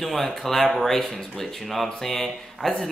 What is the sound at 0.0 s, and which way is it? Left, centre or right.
A man's voice, centre.